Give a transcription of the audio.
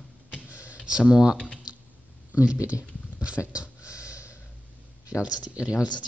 Siamo a 1000 piedi, perfetto. Rialzati, rialzati.